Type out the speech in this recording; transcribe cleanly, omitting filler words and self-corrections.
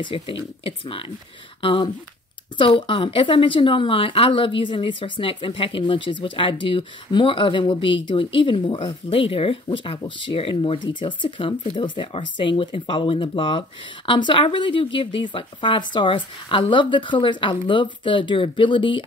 Your thing. It's mine. So as I mentioned online, I love using these for snacks and packing lunches, which I do more of and will be doing even more of later, which I will share in more details to come for those that are staying with and following the blog. So I really do give these like 5 stars. I love the colors. I love the durability.